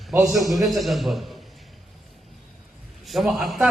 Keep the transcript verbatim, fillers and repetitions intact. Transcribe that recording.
भाऊसाहेब घुगेचा गणपत. त्यामुळे आत्ता.